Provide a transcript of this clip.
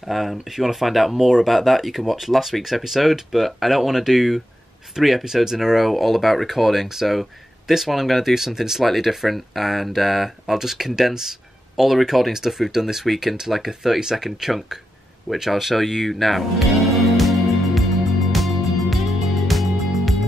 If you want to find out more about that, you can watch last week's episode, but I don't want to do 3 episodes in a row all about recording, so this one I'm going to do something slightly different, and I'll just condense all the recording stuff we've done this week into like a 30-second chunk, which I'll show you now.